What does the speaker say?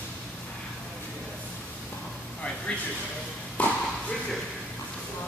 All right, 3-2. 3-2.